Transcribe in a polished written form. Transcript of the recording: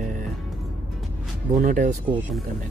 Bonnet है उसको open करने।